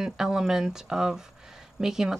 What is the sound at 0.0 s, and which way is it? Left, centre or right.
Speech, centre.